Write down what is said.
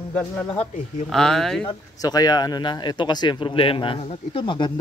Tanggal na lahat eh. Yung original. Ay, so kaya ano na, ito kasi yung problema. Ito maganda.